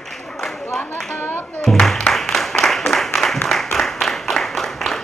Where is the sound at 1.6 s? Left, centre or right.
Centre.